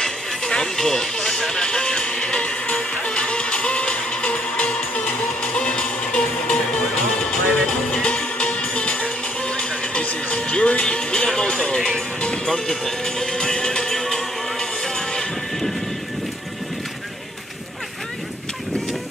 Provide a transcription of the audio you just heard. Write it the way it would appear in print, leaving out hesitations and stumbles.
On course. This is Juri Miyamoto from Japan.